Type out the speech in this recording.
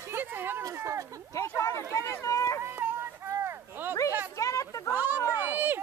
She gets ahead of herself. Okay, Carter, get in there. Oh, Reese, get at the goal.